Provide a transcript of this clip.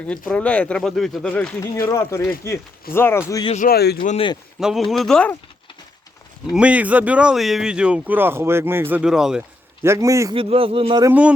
Відправляє, треба дивитися, навіть ті генератори, які зараз уїжджають вони на Вугледар. Ми їх забирали, є відео в Курахово, як ми їх забирали. Як ми їх відвезли на ремонт.